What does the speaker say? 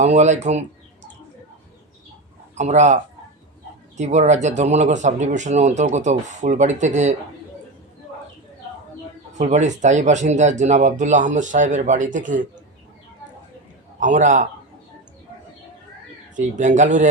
আসসালামু আলাইকুম। আমরা ত্রিপুরা রাজ্যের ধর্মনগর সাব ডিভিশনের অন্তর্গত ফুলবাড়ি থেকে ফুলবাড়ির স্থায়ী বাসিন্দা জনাব আবদুল্লাহ আহমেদ সাহেবের বাড়ি থেকে আমরা এই বেঙ্গালুরু।